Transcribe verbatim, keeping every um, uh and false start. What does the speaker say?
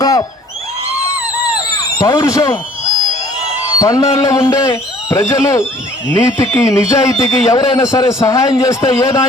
పౌరుషం పన్నాల్లో ఉండే ప్రజలు నీతికి నిజాయితీకి ఎవరైనా సరే సహాయం చేస్తే ఏ.